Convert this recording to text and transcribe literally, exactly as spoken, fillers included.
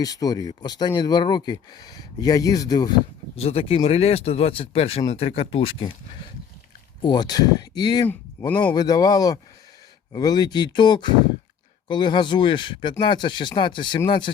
Історію. Останні два роки я їздив за таким реле сто двадцять першим на три катушки. От. І воно видавало великий ток, коли газуєш п'ятнадцять, шістнадцять, сімнадцять.